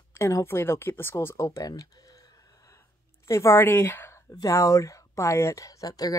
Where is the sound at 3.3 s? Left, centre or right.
Left.